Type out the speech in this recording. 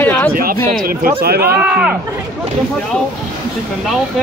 Hier Abstand zu den Polizeibeamten.